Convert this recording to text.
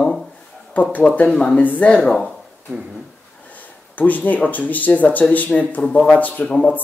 Pod płotem mamy 0. Później oczywiście zaczęliśmy próbować przy pomocy